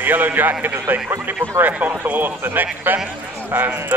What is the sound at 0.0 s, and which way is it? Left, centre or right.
Speech, right.